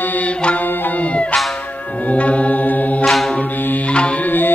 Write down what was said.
おり。